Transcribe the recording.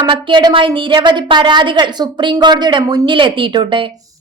ക്രമക്കേടുമായി നിരവധി പരാതികൾ സുപ്രീം കോടതിയുടെ മുന്നിലെത്തിയിട്ടുണ്ട്.